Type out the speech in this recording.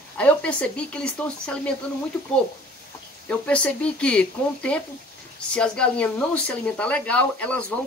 Aí eu percebi que eles estão se alimentando muito pouco. Eu percebi que com o tempo, se as galinhas não se alimentar legal, elas vão